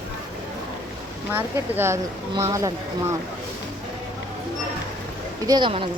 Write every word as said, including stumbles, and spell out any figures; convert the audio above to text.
Market కాదు, mall అంట, mall. ఇదేగా మనకు.